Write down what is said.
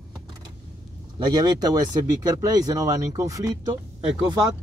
La chiavetta USB CarPlay, se no vanno in conflitto. Ecco fatto.